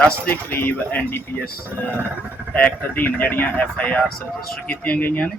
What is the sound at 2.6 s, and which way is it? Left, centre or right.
Speech, left.